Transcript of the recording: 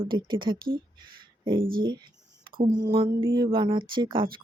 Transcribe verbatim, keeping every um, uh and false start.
দেখতে থাকি। এই যে খুব মন দিয়ে বানাচ্ছে কাজ।